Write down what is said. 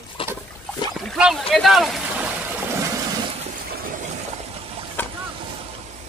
Plong, kentol.